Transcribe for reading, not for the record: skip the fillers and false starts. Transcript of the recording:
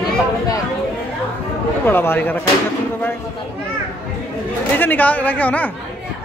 तो बड़ा भारी कर रखा है तुम तो बैग। इसे निकाल रखे हो ना।